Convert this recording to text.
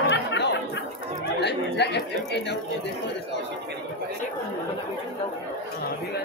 No. Like FMA Naruto, they call this.